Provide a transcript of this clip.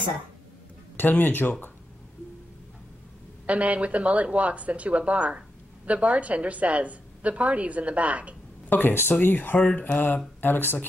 Tell me a joke. A man with a mullet walks into a bar. The bartender says, "The party's in the back." Okay, so you heard Alexa.